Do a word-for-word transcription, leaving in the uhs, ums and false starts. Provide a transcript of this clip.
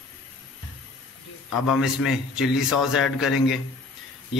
अब हम इसमें chilli sauce add करेंगे।